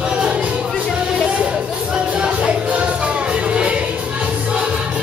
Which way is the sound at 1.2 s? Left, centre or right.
Right.